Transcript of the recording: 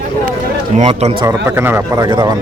31,000 ರೂಪಾಯಿಗೆ ವ್ಯಾಪಾರ ಆಗ್ಯದಾವಂತ.